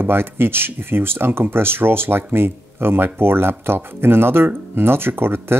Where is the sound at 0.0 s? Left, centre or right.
Right.